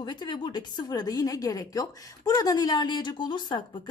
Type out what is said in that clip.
Kuvveti ve buradaki sıfıra da yine gerek yok. Buradan ilerleyecek olursak bakın.